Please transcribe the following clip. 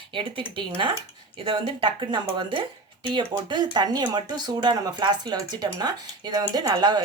எடுத்துக்கிட்டிங்கன்னா இதை வந்து டக்குன்னு நம்ம வந்து டீயை போட்டு தண்ணியை மட்டும் சூடாக நம்ம ஃப்ளாஸ்கில் வச்சுட்டோம்னா இதை வந்து நல்லா.